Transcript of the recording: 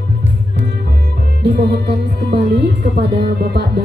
Dimohonkan kembali kepada Bapak dan